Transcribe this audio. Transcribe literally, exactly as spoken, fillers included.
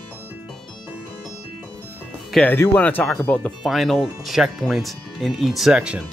Okay, I do wanna talk about the final checkpoints in each section.